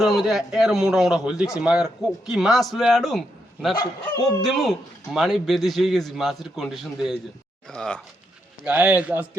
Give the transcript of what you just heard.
মধ্যে এর মোটা মোটা হইল দেখছি, মাগার কি মাছ লয়ে আডুম না কোপ দিমু, মানে বেদেশ হয়ে গেছি মাছের কন্ডিশন দিয়ে যে। গায়েস আজকে।